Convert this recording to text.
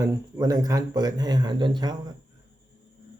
วันอังคารเปิดให้อาหารตอนเช้าครับ